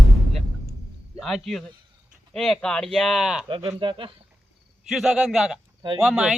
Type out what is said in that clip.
આ ચિયો છે? એ કાળિયા. સગન કાકા. શું સગન કાકા? ઓ.